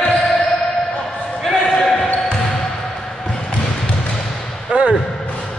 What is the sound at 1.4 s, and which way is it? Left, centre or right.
Basketball bounce, centre.